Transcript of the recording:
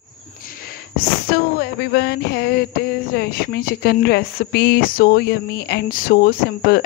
So everyone, here it is Reshmi chicken recipe, so yummy and so simple.